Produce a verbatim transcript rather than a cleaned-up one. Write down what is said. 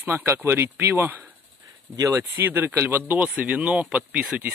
Как варить пиво, делать сидры, кальвадосы, вино. Подписывайтесь.